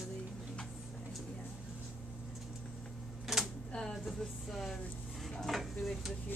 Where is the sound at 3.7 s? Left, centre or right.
Centre.